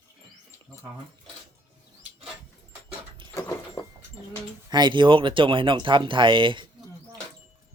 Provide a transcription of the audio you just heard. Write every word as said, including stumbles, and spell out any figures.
น้องเขาครับ ให้ที่หกแล้วจงให้น้องทำไทย